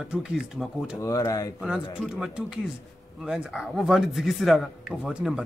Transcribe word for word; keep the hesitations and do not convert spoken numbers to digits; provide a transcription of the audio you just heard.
Two keys tumakota. Alright. Vananzi two tuma two keys. Vanzi, ah, vobva vandidzikisira ka, vobva vati nemba.